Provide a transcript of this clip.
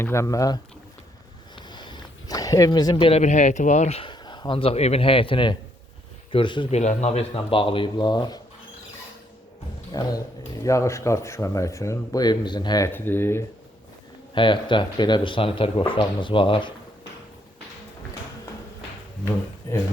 Rənglənmə. Evimizin belə bir həyəti var. Ancaq evin həyətini görürsünüz, belə naveslə bağlayıblar. Yəni yağış, qar düşməmək üçün. Bu evimizin həyətidir. Həyətdə belə bir sanitar qovşağımız var. Bu.